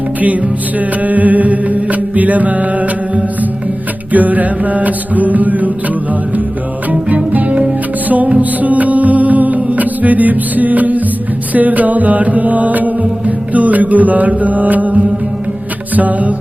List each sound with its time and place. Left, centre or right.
0.8 s mantra: right
4.1 s music: right
7.3 s music: right
11.5 s mantra: right